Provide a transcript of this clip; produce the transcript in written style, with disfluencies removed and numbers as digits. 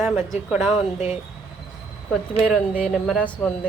మజ్జిగ కూడా ఉంది, కొత్తిమీర ఉంది, నిమ్మరసం ఉంది.